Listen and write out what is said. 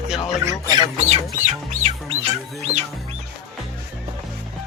কেনা লাগলো কাটার জন্য।